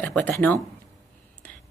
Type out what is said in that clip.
Respuesta es no.